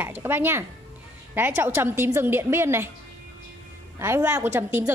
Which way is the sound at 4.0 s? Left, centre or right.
Centre.